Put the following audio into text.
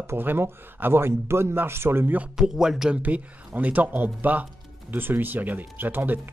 Pour vraiment avoir une bonne marge sur le mur pour wall jumper en étant en bas de celui-ci. Regardez, j'attends d'être